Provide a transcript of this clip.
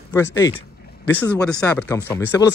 Verse 8. This is where the Sabbath comes from. You say, well,